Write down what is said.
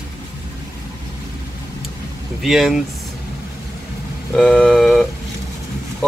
Więc.